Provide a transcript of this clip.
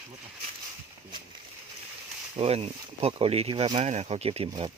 เพิ่นพวกเกาหลีที่ว่ามาน่ะเขาเก็บถิ่มครับ